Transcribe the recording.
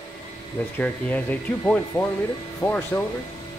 This Cherokee has a 2.4 liter, 4-cylinder,